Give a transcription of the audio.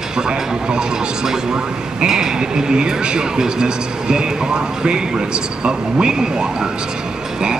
For agricultural spray work, and in the air show business, they are favorites of wing walkers. That